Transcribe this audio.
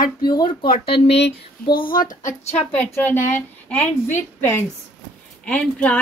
Pure cotton में बहुत अच्छा पैटर्न है and with pants and.